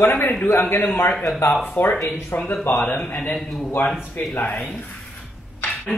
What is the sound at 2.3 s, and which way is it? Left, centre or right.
Speech, left.